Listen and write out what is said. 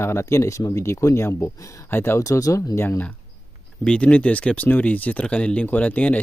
Aganatgen, na·simang video-ko niangbo. Hai da·o joljol niangna. Video-ni description-o register ka·ani link-ko on·atenga,